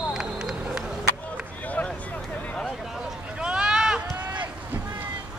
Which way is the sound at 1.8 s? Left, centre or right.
Centre.